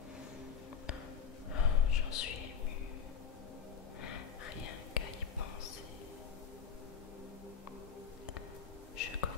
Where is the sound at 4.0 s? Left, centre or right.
Left.